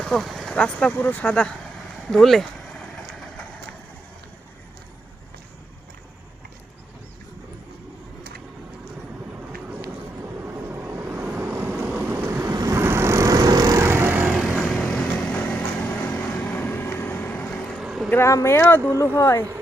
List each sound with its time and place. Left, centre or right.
0.0 s vehicle: centre
0.5 s speech: centre
2.0 s vehicle: centre
10.4 s vehicle: right
12.3 s vehicle: right
13.8 s vehicle: right
14.3 s vehicle: centre
14.8 s vehicle: centre
17.5 s a sound: centre
18.3 s speech: left